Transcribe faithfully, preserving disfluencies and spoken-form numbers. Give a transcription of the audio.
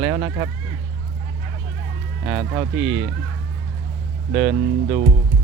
แล้วนะครับ อ่าเท่าที่ เดินดู